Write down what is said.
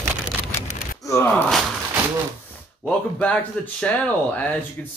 Welcome back to the channel. As you can